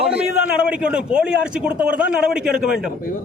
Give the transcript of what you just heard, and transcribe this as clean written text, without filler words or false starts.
அவர் மீது தான் நடவடிக்கை வேண்டும். போலி ஆர்சி கொடுத்தவர் தான் நடவடிக்கை எடுக்க வேண்டும்.